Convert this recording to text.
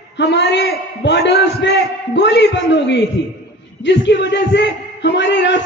हमारे बॉर्डर्स पे गोली बंद हो गई थी, जिसकी वजह से हमारे रास्ते।